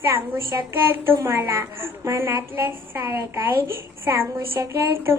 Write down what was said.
सांगू शकेल तुम्हाला, मनातले सारे काही सांगू शकेल.